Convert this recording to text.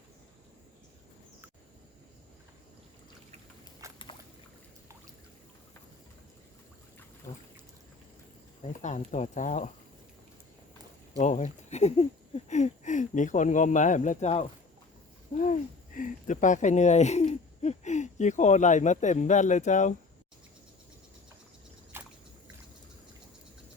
โอ้ ได้สามตั๋วเจ้า โอ้ย มีคนงมมาแหมแล้วเจ้า เฮ้ย จะปาใค่เหนื่อย ขี้โคลนไหลมาเต็มแว่นเลยเจ้า